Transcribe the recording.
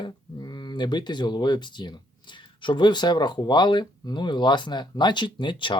не бийтесь головою об стіну. Щоб ви все врахували, ну і, власне, значить, не час.